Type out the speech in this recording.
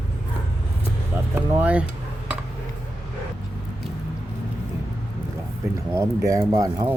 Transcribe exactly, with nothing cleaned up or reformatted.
สับจักหน่อย เป็นหอมแดงบ้านเฮา